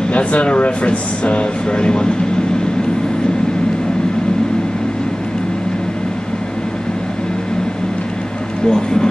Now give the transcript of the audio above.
That's not a reference for anyone. Walking.